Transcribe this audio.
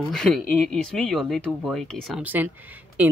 It's me, your little boy, K. Samson. In.